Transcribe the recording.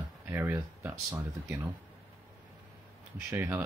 area, that side of the ginnel. I'll show you how